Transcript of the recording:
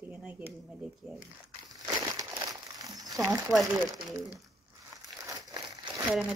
है ना, ये भी मैं लेके आई, सौंफ वाली होती है ये। खैर मैं।